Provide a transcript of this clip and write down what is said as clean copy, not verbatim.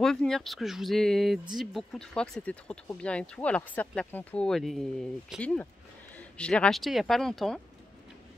Revenir parce que je vous ai dit beaucoup de fois que c'était trop trop bien et tout. Alors certes la compo elle est clean. Je l'ai racheté il n'y a pas longtemps.